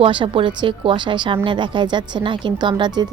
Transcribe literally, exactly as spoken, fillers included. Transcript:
কুয়াশা পড়েছে, কুয়াশায় সামনে দেখাই যাচ্ছে না, কিন্তু আমরা যেতে।